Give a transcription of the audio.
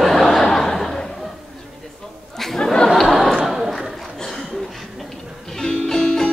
준비됐어?